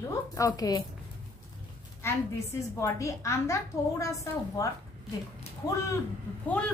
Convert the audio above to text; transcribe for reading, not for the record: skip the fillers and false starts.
Okay. And this is body, अंदर थोड़ा सा वर्क देखो, फुल फुल।